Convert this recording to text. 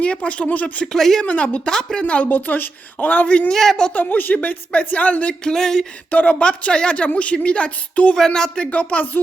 Nie płacz, to może przyklejemy na butapren albo coś. Ona mówi, nie, bo to musi być specjalny klej, to babcia Jadzia musi mi dać stówę na tego.